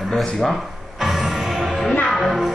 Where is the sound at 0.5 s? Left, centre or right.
Centre.